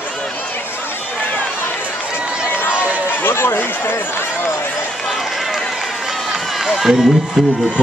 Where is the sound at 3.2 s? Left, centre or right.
Left.